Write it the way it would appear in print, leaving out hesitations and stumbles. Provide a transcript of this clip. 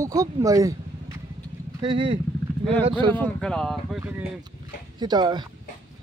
Khawp mai hei hi kan sawi fo khitah.